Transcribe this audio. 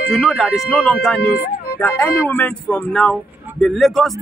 You know that it's no longer news that any moment from now, the Lagos.